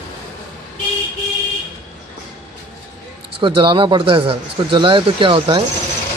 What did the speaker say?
इसको जलाना पड़ता है सर। इसको जलाए तो क्या होता है,